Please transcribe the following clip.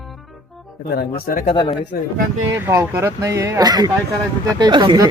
खतरनाक दिसतोय रे, खतरनाक दिसतोय. पण ते भाव करत नाहीये. आता काय करायचं ते काही समजत.